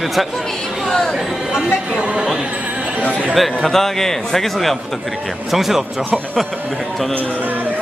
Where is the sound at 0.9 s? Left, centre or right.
Centre.